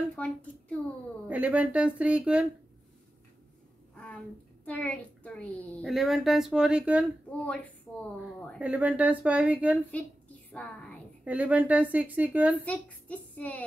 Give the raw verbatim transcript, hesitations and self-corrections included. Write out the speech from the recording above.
Twenty-two. Eleven times three equal? Um, thirty-three. Eleven times four equal? Forty-four. Eleven times five equal? Fifty-five. Eleven times six equal? Sixty-six.